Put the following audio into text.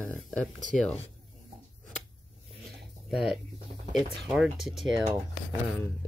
Up till. But it's hard to tell.